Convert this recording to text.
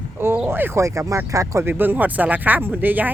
โอ้ยข่อยก็มักคักข่อยไปเบิ่งฮอดสารคามพุ่นเด้ยาย